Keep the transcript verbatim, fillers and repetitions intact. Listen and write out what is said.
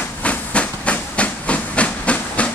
(no speech)